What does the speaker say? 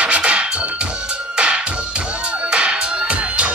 (no speech)